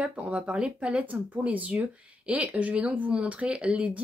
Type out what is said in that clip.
On va parler palette pour les yeux et je vais donc vous montrer les